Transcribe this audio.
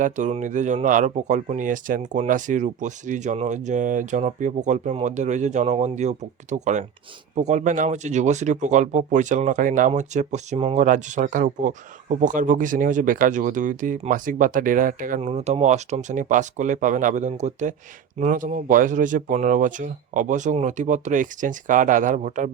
তরুণীদের জন্য আরও প্রকল্প নিয়ে এসছেন, কন্যাশ্রী, রূপশ্রী। জনপ্রিয় প্রকল্পের মধ্যে রয়েছে জনগণ দিয়ে উপকৃত করেন। প্রকল্পের নাম হচ্ছে যুবশ্রী প্রকল্প। পরিচালনাকারীর নাম হচ্ছে পশ্চিমবঙ্গ রাজ্য সরকার। উপকারভোগী শ্রেণী হচ্ছে বেকার যুবক যুবতী। মাসিক ভাতা ১,৫০০ টাকা। ন্যূনতম অষ্টম শ্রেণী পাস করলে পাবেন আবেদন করতে। ন্যূনতম বয়স রয়েছে ১৫ বছর। আবশ্যক নথিপত্র, এক্সচেঞ্জ কার্ড, আধার, ভোটার।